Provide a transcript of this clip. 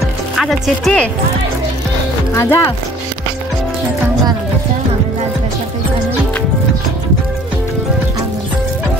आज छुट्टी हजुर काम गर्नुहुँदैछ हाम्रो दाजुभाइ सबैजना। अब।